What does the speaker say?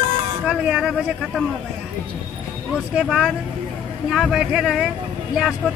कल 11 बजे ख़त्म हो गया। उसके बाद यहाँ बैठे रहे, लाश को।